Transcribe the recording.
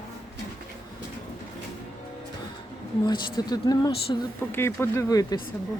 Бачите, тут нема що поки і подивитися, бо.